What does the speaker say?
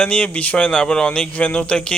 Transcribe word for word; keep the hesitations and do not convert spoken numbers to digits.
নিয়ে বিষয় না, আবার অনেক ভেন্যু থেকে।